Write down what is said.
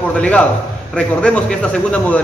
Por delegados. Recordemos que esta segunda modalidad.